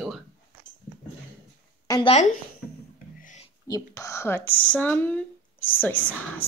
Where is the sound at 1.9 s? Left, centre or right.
Left.